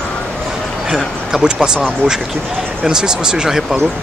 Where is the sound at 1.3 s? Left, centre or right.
Centre.